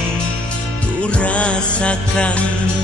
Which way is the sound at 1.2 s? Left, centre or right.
Left.